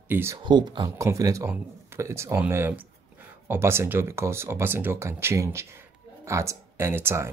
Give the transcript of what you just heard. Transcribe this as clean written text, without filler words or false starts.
His hope and confidence on Obasanjo, because Obasanjo can change at any time.